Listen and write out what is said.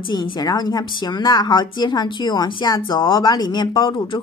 近一些。然后你看皮儿呢，好，接上去往下走，把里面包住之后。